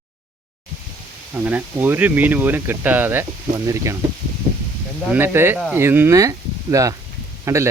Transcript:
അങ്ങനെ ഒരു മീൻ പോലും കിട്ടാതെ വന്നിരിക്കണം. എന്നിട്ട് ഇന്ന് ഇതാ കണ്ടില്ലേ.